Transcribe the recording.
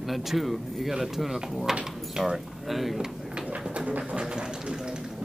Now 2. You got a 2 and a 4. Sorry. There you go. Okay.